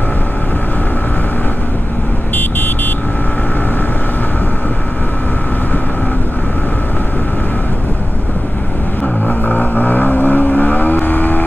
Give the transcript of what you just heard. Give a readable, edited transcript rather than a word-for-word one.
(no speech)